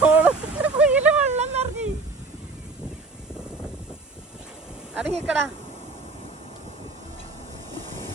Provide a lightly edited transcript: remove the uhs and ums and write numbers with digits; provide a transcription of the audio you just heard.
കുഴിയില് വെള്ളം നിറഞ്ഞി. അടങ്ങിക്കടാ.